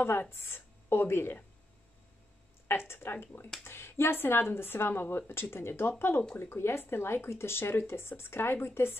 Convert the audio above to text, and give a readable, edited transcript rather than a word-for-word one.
Novac, obilje. Eto, dragi moji. Ja se nadam da se vama ovo čitanje dopalo. Ukoliko jeste, lajkujte, šerujte, subscribeujte se.